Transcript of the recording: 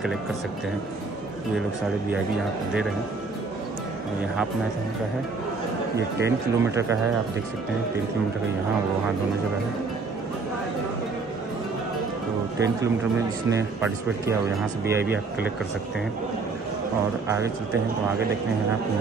Collect कर सकते हैं। ये लोग सारे BIB यहाँ पर दे रहे हैं। और ये हाफ मैराथन का है, ये 10 किलोमीटर का है, आप देख सकते हैं 10 किलोमीटर का यहाँ और वहाँ दोनों जगह है। तो 10 किलोमीटर में जिसने पार्टिसिपेट किया वो यहाँ से BIB आप कलेक्ट कर सकते हैं। और आगे चलते हैं तो आगे देखते हैं आप।